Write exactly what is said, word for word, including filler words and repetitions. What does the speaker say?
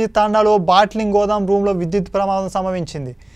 తాండాలో bottling గోదాం రూమ్లో విద్యుత్ ప్రమాదం సంభవించింది.